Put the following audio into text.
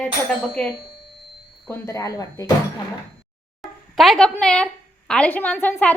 छोटा बकेट. कोणतरी आलं वाटते, एक मिनिट थांबा. काय गप नाही यार, आळशी माणसांसारखं.